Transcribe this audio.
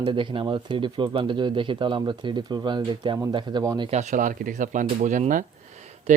দেখেন, আমাদের 3D floor প্ল্যানটা যদি দেখি তাহলে আমরা 3D floor প্ল্যানে দেখতে এমন দেখা যাবে। অনেকে আসলে আর্কিটেকচার প্ল্যানটি বোঝেন না। তো।